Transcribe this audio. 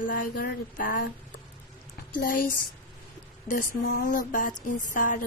Larger bag. Place the smaller bag inside.